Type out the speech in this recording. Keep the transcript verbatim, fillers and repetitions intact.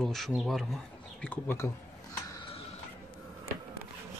Oluşumu var mı? Bir bakalım.